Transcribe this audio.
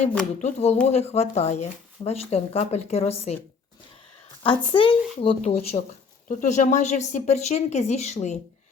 Не буду, тут вологи хватає. Бачите, он капельки роси. А цей лоточок, тут уже майже всі перчинки зійшли.